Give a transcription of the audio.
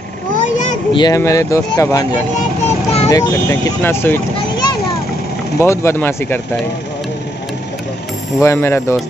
यह है मेरे दोस्त का भांजा, देख सकते हैं कितना स्वीट है, बहुत बदमाशी करता है। वह है मेरा दोस्त।